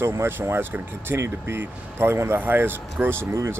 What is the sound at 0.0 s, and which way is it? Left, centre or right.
Speech, right.